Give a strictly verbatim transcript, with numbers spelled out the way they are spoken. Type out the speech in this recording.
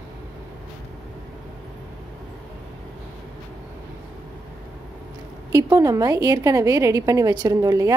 இப்போ நம்ம ஏற்கனவே ரெடி பண்ணி வச்சுருந்தோம் இல்லையா?